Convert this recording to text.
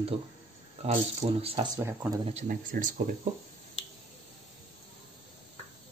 ಒಂದು 1/4 ಸ್ಪೂನು ಸಾಸಿವೆ ಹಾಕ್ಕೊಂಡು ಅದನ್ನು ಚೆನ್ನಾಗಿ ಸಿಡಿಸ್ಕೋಬೇಕು.